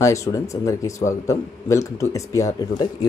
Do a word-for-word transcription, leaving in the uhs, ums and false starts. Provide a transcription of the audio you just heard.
Hi students, అందరికీ స్వాగతం. Welcome to S P R Edutech.